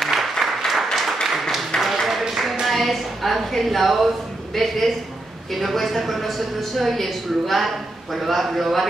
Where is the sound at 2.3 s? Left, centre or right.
Centre.